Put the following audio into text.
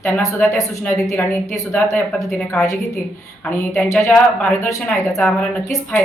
त्यांनासुद्धा त्या सूचना देतील आणि ते सुद्धा त्या पद्धतीने काळजी घेतील आणि त्यांच्या ज्या मार्गदर्शन आहे त्याचा आम्हाला नक्कीच फायदा.